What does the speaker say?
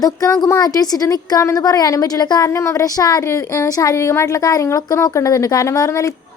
അതൊക്കെ നമുക്ക് മാറ്റി വെച്ചിട്ട് നിൽക്കാമെന്ന് പറയാനും പറ്റില്ല. കാരണം അവരെ ശാരീരികമായിട്ടുള്ള കാര്യങ്ങളൊക്കെ നോക്കേണ്ടതുണ്ട്. കാരണം വേറെ ഒന്നുമല്ല.